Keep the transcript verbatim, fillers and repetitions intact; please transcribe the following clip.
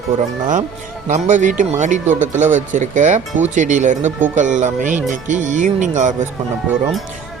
போகிறோம்னா, நம்ம வீட்டு மாடி தோட்டத்தில் வச்சுருக்க பூச்செடியிலேருந்து பூக்கள் எல்லாமே இன்றைக்கி ஈவினிங் ஹார்வெஸ்ட் பண்ண போகிறோம்.